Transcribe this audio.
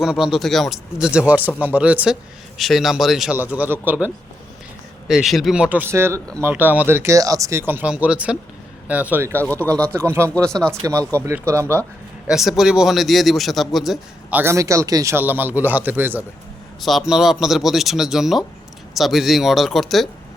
কোনো প্রান্ত থেকে আমার যে হোয়াটসঅ্যাপ নাম্বার রয়েছে সেই নাম্বারে ইনশাল্লাহ যোগাযোগ করবেন। এই শিল্পী মোটরসের মালটা আমাদেরকে আজকেই কনফার্ম করেছেন, সরি গতকাল রাত্রে কনফার্ম করেছেন। আজকে মাল কমপ্লিট করে আমরা এসে পরিবহনে দিয়ে দিব সেতাবগঞ্জে। আগামীকালকে ইনশাল্লাহ মালগুলো হাতে পেয়ে যাবে। সো আপনারাও আপনাদের প্রতিষ্ঠানের জন্য চাবির রিং অর্ডার করতে।